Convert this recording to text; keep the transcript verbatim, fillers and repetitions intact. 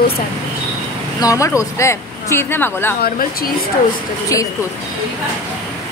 Sandwich. Normal toast आहे, चीज नाही मागवला? Normal cheese toast. Cheese toast.